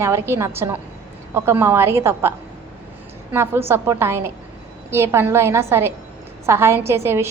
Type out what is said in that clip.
ఎవరికీ నచ్చను, ఒక మా వారికి తప్ప. నా ఫుల్ సపోర్ట్ ఆయనే. ఏ పనిలో అయినా సరే సహాయం చేసే.